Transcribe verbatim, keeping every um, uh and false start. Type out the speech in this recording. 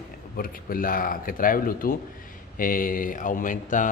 porque pues la que trae Bluetooth eh, aumenta.